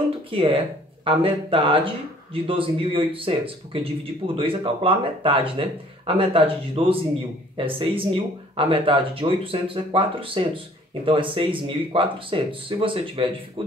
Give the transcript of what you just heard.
Quanto que é a metade de 12.800? Porque dividir por 2 é calcular a metade, né? A metade de 12.000 é 6.000, a metade de 800 é 400. Então, é 6.400. Se você tiver dificuldade,